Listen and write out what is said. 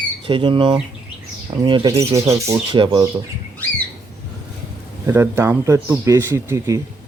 সেই জন্য আমি এটাকেই প্রেফার করছি আপাতত। এটার দামটা একটু বেশি ঠিকই।